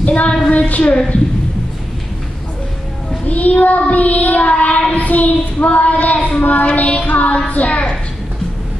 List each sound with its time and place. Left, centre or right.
0.0 s a woman's voice: left
1.1 s child singing: left
3.3 s child singing: left